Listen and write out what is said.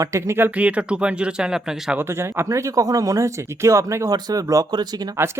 আমার technical creator 2.0 চ্যানেলে আপনাকে স্বাগত জানাই। আপনার কি কখনো মনে হয়েছে যে কেউ আপনাকে হোয়াটসঅ্যাপে ব্লক করেছে কিনা? আজকে